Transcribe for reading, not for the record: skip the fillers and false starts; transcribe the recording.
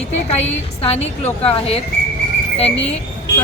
इथे काही स्थानिक लोक आहेत, त्यांनी.